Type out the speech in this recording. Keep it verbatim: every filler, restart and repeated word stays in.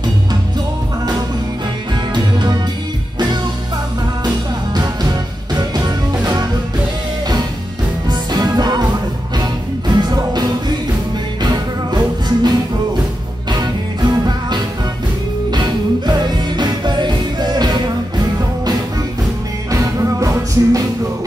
I don't mind waiting, need you by my side. Ain't you by the bed? Sweetheart, please don't leave me, girl. Don't you go. Ain't you out me, baby, baby. Please don't leave me, girl. Don't you go.